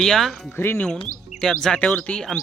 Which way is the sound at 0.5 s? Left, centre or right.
Left.